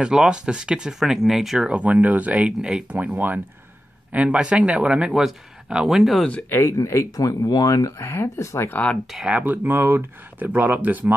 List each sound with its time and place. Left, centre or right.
0.0 s speech: centre
1.7 s speech: right; by 6.2 s centre
6.5 s speech: left
8.0 s speech: left
9.4 s speech: right